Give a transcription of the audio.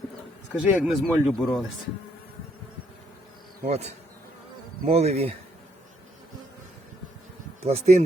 Скажи, як ми з моллю боролися. От, молеві пластинки.